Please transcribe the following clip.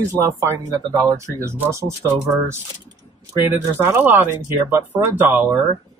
Love finding at the Dollar Tree is Russell Stover's. Granted, there's not a lot in here, but for $1.